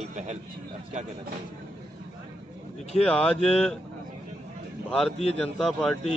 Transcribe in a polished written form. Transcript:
पहल, क्या कहना चाहिए? देखिए, आज भारतीय जनता पार्टी।